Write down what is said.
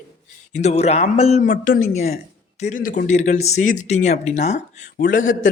இந்த ஒரு அமல் மட்டும் நீங்கள் தெரிந்து கொண்டீர்கள், செய்துட்டீங்க அப்படின்னா உலகத்தில்.